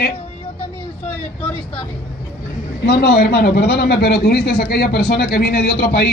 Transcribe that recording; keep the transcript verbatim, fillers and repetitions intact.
Yo también soy turista. No, no, hermano, perdóname, pero turista es aquella persona que viene de otro país.